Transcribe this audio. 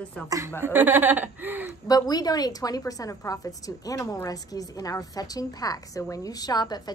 Selfie mode. But we donate 20% of profits to animal rescues in our fetching pack. So when you shop at